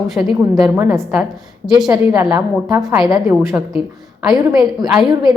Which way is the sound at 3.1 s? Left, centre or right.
Centre.